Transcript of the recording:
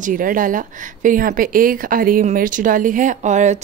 जीरा डाला, फिर यहाँ पे एक हरी मिर्च डाली है और।